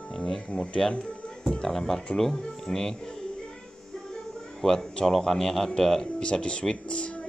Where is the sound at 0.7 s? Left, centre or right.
Centre.